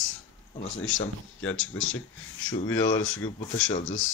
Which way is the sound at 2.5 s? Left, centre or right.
Centre.